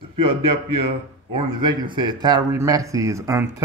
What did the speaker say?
The Philadelphia organization said Tyrese Maxey is untouchable.